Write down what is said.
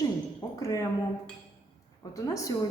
Окремо. От у нас сьогодні.